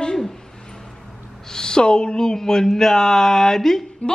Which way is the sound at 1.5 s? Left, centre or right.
Centre.